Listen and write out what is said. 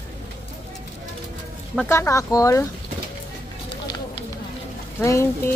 Magkano akol? 20.